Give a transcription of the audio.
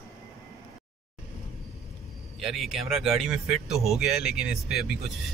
यार ये कैमरा गाड़ी में फिट तो हो गया है, लेकिन इस पर अभी कुछ।